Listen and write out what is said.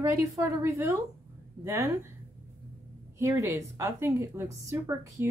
Ready for the reveal? Then here it is. I think it looks super cute.